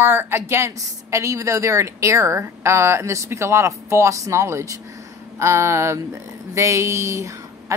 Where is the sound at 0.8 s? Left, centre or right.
Right.